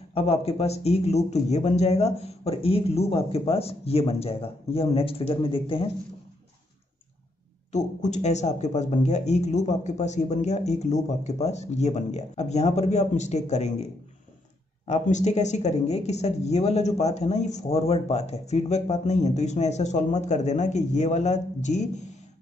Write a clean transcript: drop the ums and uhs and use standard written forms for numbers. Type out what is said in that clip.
अब आपके पास एक लूप तो ये बन जाएगा और एक लूप आपके पास ये बन जाएगा। ये हम नेक्स्ट फिगर में देखते हैं। तो कुछ ऐसा आपके पास बन गया, एक लूप आपके पास ये बन गया, एक लूप आपके पास ये बन गया। अब यहाँ पर भी आप मिस्टेक करेंगे, आप मिस्टेक ऐसी करेंगे कि सर ये वाला जो पाथ है ना ये फॉरवर्ड पाथ है, फीडबैक पाथ नहीं है, तो इसमें ऐसा सॉल्व मत कर देना कि ये वाला जी।